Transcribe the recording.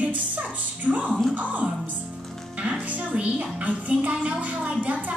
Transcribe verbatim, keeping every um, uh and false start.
Get such strong arms? Actually, I think I know how I built up.